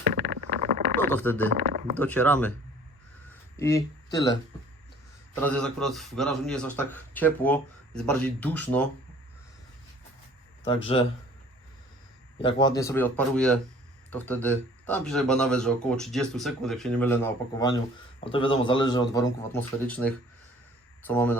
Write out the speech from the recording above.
No to wtedy docieramy. I tyle. Teraz jest akurat w garażu nie jest aż tak ciepło, jest bardziej duszno. Także jak ładnie sobie odparuję, to wtedy tam piszę chyba nawet, że około 30 sekund, jak się nie mylę na opakowaniu, ale to wiadomo, zależy od warunków atmosferycznych, co mamy.